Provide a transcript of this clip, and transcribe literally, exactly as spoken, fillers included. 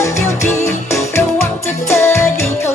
เที่ยวทีระวังจะเจอดีเข้า